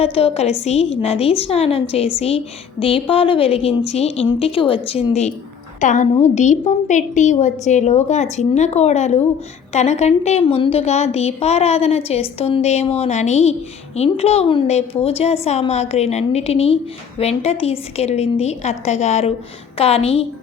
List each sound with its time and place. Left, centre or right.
0.0 s a woman's voice: centre